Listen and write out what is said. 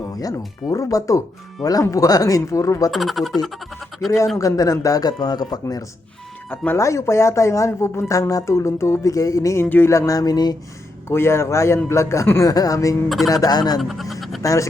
Oh, yan oh, puro bato. Walang buhangin, puro batong puti. Pero yan ang ganda ng dagat, mga kapakners. At malayo pa yata yung aming pupuntahang natulong tubig. Eh, ini-enjoy lang namin ni Kuya Ryan Vlog ang aming dinadaanan. At tayo si